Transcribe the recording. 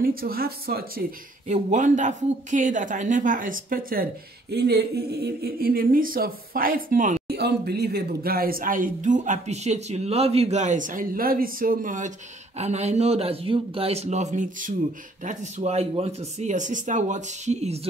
Me to have such a wonderful cake that I never expected in a midst of 5 months. Unbelievable, guys. I do appreciate you. Love you guys. I love you so much. And I know that you guys love me too. That is why you want to see your sister what she is doing.